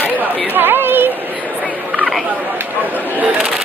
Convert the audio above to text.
Hey. Say hi.